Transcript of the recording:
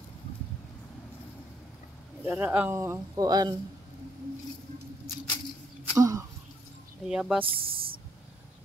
Dara ang kuan. Bayabas.